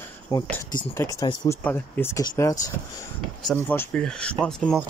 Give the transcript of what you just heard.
Und diesen Text heißt Fußball ist gesperrt. Es hat mir Vorspiel Spaß gemacht.